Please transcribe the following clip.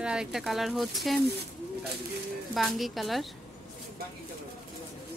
আরেকটা কালার হচ্ছে বাঙ্গি কালার।